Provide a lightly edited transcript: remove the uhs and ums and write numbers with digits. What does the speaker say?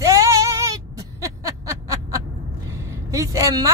He said, my